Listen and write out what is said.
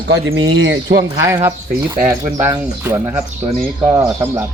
ก็จะมีช่วงท้ายครับ สีแตกเป็นบางส่วนนะครับ ตัวนี้ก็สำหรับ